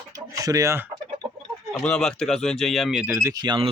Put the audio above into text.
Şuraya buna baktık, az önce yem yedirdik. Yalnız.